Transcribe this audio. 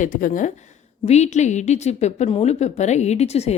சேர்த்துக்கோங்க. வீட்டில் இடித்து பெப்பர், முழு பெப்பரை இடித்து.